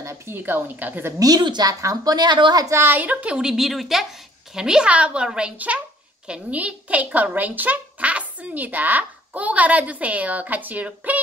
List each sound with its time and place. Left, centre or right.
0.3 s a woman's voice: right
1.2 s a woman's voice: right
2.7 s a woman's voice: right
3.0 s speech: right
3.4 s a woman's voice: centre
4.6 s a woman's voice: centre